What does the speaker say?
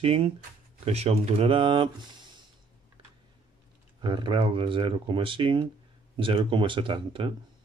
5, que això em donarà arrel de 0,5, 0,70.